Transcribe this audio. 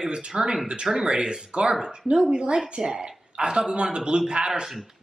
It was turning, the turning radius was garbage. No, we liked it. I thought we wanted the blue Patterson.